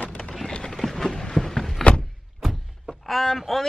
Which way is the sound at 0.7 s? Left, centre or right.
Centre.